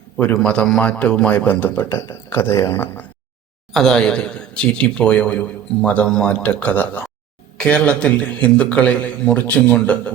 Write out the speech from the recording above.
ഒരു മതം മാറ്റവുമായി ബന്ധപ്പെട്ട കഥയാണ്. അതായത് ചീറ്റിപ്പോയ ഒരു മതം മാറ്റ കഥ. കേരളത്തിൽ ഹിന്ദുക്കളെ മുറിച്ചും കൊണ്ട്.